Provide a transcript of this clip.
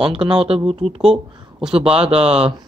On करना होता है ब्लूटूथ को। उसके बाद।